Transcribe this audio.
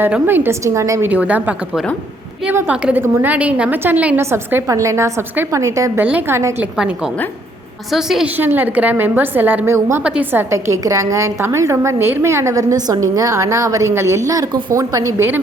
ரொம்ப இன்ட்ரெஸ்டிங்கான வீடியோ தான் பார்க்க போகிறோம். வீடியோவை பார்க்குறதுக்கு முன்னாடி நம்ம சேனலை இன்னும் சப்ஸ்கிரைப் பண்ணலைன்னா சப்ஸ்கிரைப் பண்ணிவிட்டு பெல் ஐக்கானை கிளிக் பண்ணிக்கோங்க. அசோசியேஷனில் இருக்கிற மெம்பர்ஸ் எல்லாருமே உமாபதி சார்கிட்ட கேட்குறாங்க, தமிழ் ரொம்ப நேர்மையானவர்னு சொன்னீங்க, ஆனால் அவர் எங்கள் எல்லாருக்கும் ஃபோன் பண்ணி பேரம்